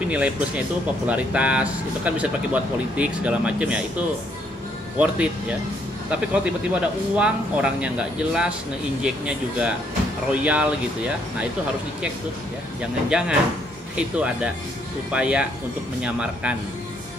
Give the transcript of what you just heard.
Nilai plusnya itu popularitas, itu kan bisa dipakai buat politik segala macam ya, itu worth it ya. Tapi kalau tiba-tiba ada uang, orangnya nggak jelas, nge-injeknya juga royal gitu ya, nah itu harus dicek tuh ya. Jangan-jangan itu ada upaya untuk menyamarkan.